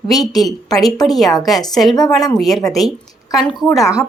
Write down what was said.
வீட்டில் படிப்படியாக செல்வ வளம் உயர்வதை கண்கூடாக.